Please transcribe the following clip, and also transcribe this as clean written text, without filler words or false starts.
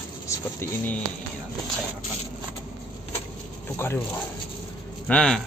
Seperti ini. Nanti saya akan buka dulu. Nah,